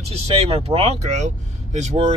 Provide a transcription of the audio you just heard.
Let's just say my Bronco is worth